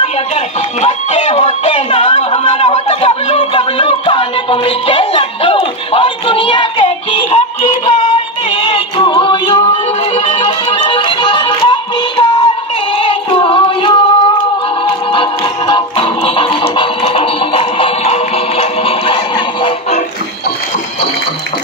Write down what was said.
अगर बच्चे होते नाम हमारा होता बबलू बबलू, खाने को मिलते लड्डू और दुनिया कहती happy birthday to you, happy birthday to you.